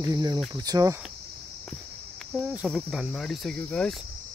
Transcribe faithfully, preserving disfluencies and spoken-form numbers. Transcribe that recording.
ग्रिनल्यान्डमा पुग्छ। ए, सबैको धान माडिसक्यो गाइस।